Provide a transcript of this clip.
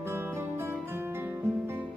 (no speech)